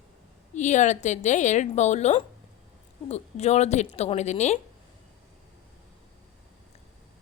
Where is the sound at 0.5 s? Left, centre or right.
Left.